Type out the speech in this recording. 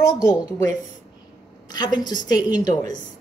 Struggled with having to stay indoors.